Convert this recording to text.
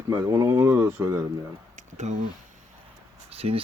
Onu da söylerim yani. Tamam. Seni.